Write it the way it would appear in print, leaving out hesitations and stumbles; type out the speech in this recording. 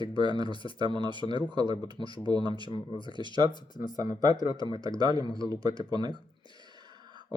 Якби енергосистему нашу не рухали, бо тому що було нам чим захищатися, тими самими патріотами і так далі, могли лупити по них.